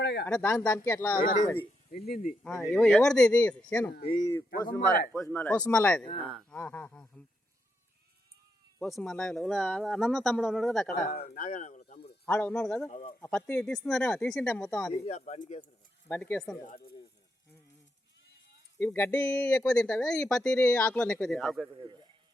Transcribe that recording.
అంటే దానికి అట్లా సరిపోయింది. వెళ్ళింది. ఎవరిది ఇది చేను? ఈ పోసుమల. పోసుమల ఇది. ఆహాహాహా. పోసుమల అన్న తమ్ముడు ఉన్నాడు కదా అక్కడ. నాగాన వాళ్ళ తమ్ముడు. ఆడ ఉన్నాడు కదా. ఆ పత్తి తీస్తున్నారేమో, తీసింటే మొత్తం అది. తీసి ఆ బండికి వేస్తారు. బండికి వేస్తున్నారు. ఇవి గడ్డి ఎక్కువ తింటావే, ఈ పత్తి ఆకులను ఎక్కువ తింటావా? ఆకు ఎక్కువ తింటారు.